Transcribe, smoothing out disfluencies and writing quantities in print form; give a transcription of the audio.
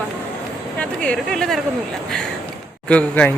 അതിനകത്ത് കയറിയിട്ട് വലിയ തിരക്കൊന്നുമില്ല. ഒക്കെ കഴിഞ്ഞ്.